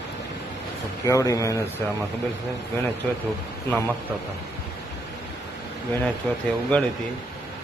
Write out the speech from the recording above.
તો કેવડી મહેનત છે આમાં, ખબર છે? ગણેશ ચોથી ઉતના મસ્ત હતા. ગણેશ ચોથી ઉગાડી હતી.